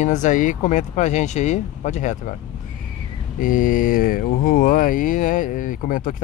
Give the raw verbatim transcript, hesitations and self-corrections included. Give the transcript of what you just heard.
Minas aí, comenta pra gente aí. Pode ir reto agora. E o Juan aí, né, ele comentou que